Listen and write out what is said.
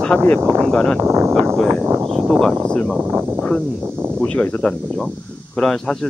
사비에 버금가는 별도의 수도가 있을 만큼 큰 도시가 있었다는 거죠. 그러한 사실.